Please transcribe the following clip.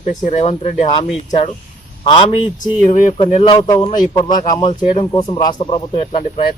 చెప్పేసి రేవంత్ రెడ్డి హామీ ఇచ్చాడు. హామీ ఇచ్చి 21 నెలలు అవుతా ఉన్నా ఇప్పటిదాకా అమలు చేయడం కోసం రాష్ట్ర ప్రభుత్వం ఎట్లాంటి ప్రయత్నం.